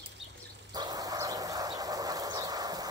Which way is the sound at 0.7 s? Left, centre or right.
Centre.